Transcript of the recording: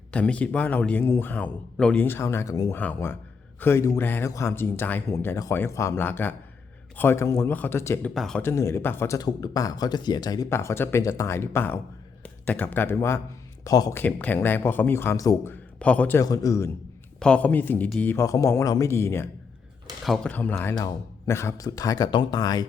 แต่ไม่คิดว่าเราเลี้ยงงูเห่า เราเลี้ยงชาวนากับงูเห่าอ่ะ เคยดูแลและความจริงใจห่วงใยและคอยให้ความรักอ่ะ คอยกังวลว่าเขาจะเจ็บหรือเปล่า เขาจะเหนื่อยหรือเปล่า เขาจะทุกข์หรือเปล่า เขาจะเสียใจหรือเปล่า เขาจะเป็นจะตายหรือเปล่า แต่กลับกลายเป็นว่า พอเขาแข็งแรง พอเขามีความสุข พอเขาเจอคนอื่น พอเขามีสิ่งดีๆ พอเขามองว่าเราไม่ดีเนี่ย เขาก็ทำร้ายเรานะครับ สุดท้ายก็ต้องตาย